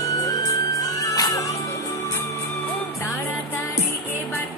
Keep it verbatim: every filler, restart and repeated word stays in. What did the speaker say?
তাড়াতাড়ি এবার।